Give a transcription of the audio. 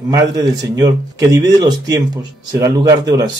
Madre del Señor, que divide los tiempos, será lugar de oración.